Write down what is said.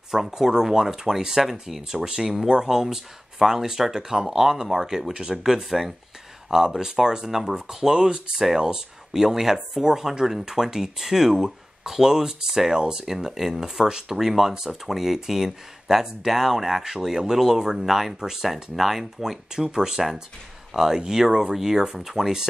from quarter one of 2017. So we're seeing more homes finally start to come on the market, which is a good thing. But as far as the number of closed sales, we only had 422 closed sales in the first 3 months of 2018. That's down actually a little over 9%, 9.2% year over year from